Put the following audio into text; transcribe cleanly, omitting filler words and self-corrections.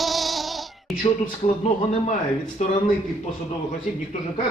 Нічого тут складного немає. Відсторонити посадових осіб, ніхто ж не каже.